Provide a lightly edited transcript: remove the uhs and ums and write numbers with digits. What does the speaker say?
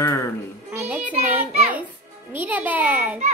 And its name is Mirabel.